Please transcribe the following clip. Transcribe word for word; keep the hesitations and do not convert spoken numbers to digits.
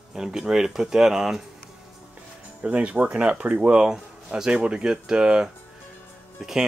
And I'm getting ready to put that on. Everything's working out pretty well. I was able to get uh, the can.